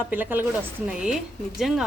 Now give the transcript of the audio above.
పిలకలు కూడా వస్తున్నాయి. నిజంగా.